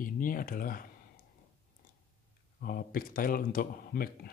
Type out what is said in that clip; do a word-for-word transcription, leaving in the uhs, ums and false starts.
Ini adalah uh, pigtail untuk mic.